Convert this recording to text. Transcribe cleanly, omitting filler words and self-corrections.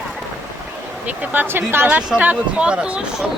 দেখতে পাচ্ছেন দুই পাশে কালারটা সবগুলো জিপার কত আছে।